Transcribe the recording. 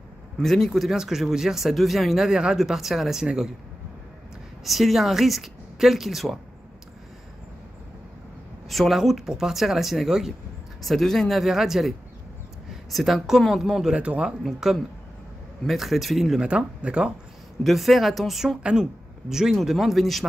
Mes amis, écoutez bien ce que je vais vous dire, ça devient une avéra de partir à la synagogue. S'il y a un risque, quel qu'il soit, sur la route pour partir à la synagogue, ça devient une avéra d'y aller. C'est un commandement de la Torah, donc comme mettre les tefillin le matin, d'accord, de faire attention à nous. Dieu, il nous demande, Venishmar.